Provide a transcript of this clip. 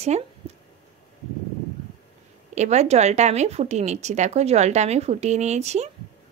এবার জলটা আমি ফুটিয়ে নিচ্ছি। দেখো জলটা আমি ফুটিয়ে নিয়েছি।